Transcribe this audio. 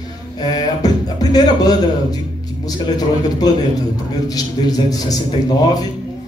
É a primeira banda de música eletrônica do planeta. O primeiro disco deles é de 69.